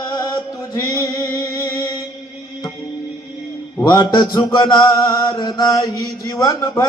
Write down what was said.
तुझी वाट चुकणार नाही जीवन.